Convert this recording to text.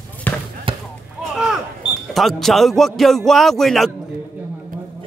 Thật sự Quốc Dư quá quy lực.